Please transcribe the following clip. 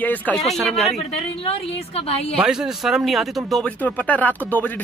ये इसको शर्म नहीं आ रही? Brother in law और ये इसका भाई है। भाई शर्म नहीं आती? तुम 2 बजे, तुम्हें पता है रात को 2 बजे।